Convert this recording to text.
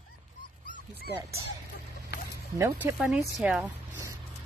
He's got no tip on his tail.